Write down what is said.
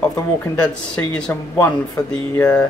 of The Walking Dead Season 1 for the